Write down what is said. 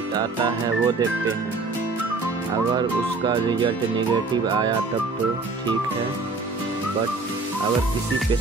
आता है वो देखते हैं। अगर उसका रिजल्ट नेगेटिव आया तब तो ठीक है, बट अगर किसी।